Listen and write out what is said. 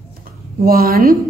1.